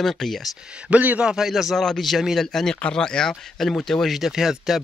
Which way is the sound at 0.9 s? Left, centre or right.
Right.